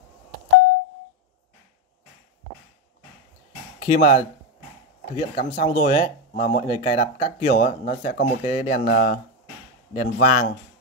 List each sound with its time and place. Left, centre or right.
3.8 s speech: left